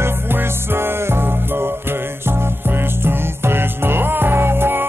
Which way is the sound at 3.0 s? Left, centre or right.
Right.